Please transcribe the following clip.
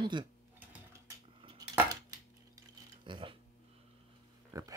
They're